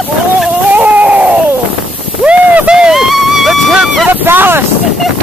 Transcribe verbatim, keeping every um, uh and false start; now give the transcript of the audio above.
Oh! Woo-hoo! Let's hear it for the ballast!